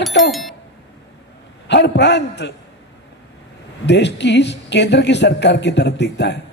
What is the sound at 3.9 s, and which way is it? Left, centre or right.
A man's voice, left.